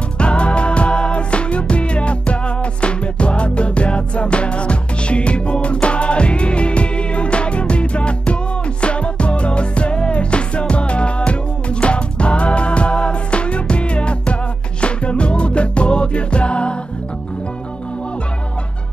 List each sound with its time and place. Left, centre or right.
0.2 s music: left